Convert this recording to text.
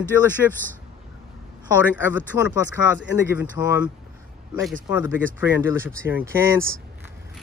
Dealerships, holding over 200 plus cars in a given time, make us one of the biggest pre-owned dealerships here in Cairns.